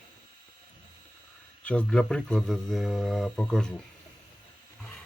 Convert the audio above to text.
Зараз для прикладу покажу.